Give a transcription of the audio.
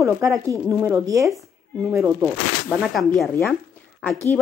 Colocar aquí número 10, número 2. Van a cambiar, ¿ya? Aquí.